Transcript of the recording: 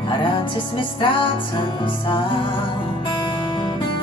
A rád sis mi ztrácel sám.